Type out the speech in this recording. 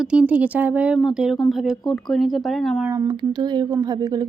3 থেকে 4 বারের মতো এরকমভাবে কোট করে নিতে পারেন। আমার আম্মু কিন্তু এরকমভাবে এগুলো।